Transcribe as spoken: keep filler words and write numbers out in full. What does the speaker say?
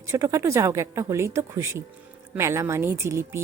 ছোটোখাটো যা হোক একটা হলেই তো খুশি। মেলা মানেই জিলিপি।